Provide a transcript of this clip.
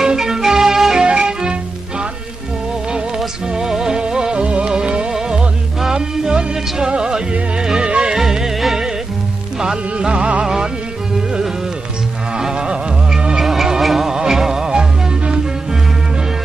만호선 밤열차에 만난 그 사람.